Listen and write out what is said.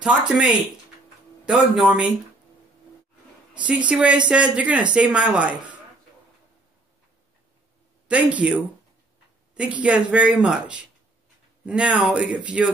Talk to me. Don't ignore me. See what I said? They're gonna save my life. Thank you. Thank you guys very much. Now, if you